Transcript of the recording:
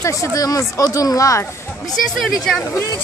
Taşıdığımız odunlar. Bir şey söyleyeceğim. Bunun